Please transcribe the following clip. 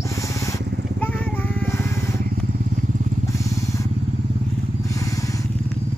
Dadah.